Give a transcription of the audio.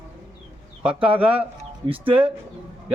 పక్కాగా ఇస్తే.